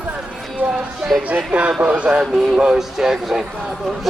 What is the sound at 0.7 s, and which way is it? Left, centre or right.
Speech, centre.